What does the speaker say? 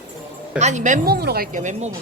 아니, 맨몸으로 갈게요. 맨몸으로.